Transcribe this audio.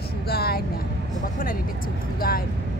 Hlukana, ngoba khona lento ekuthiwa ukuhlukana.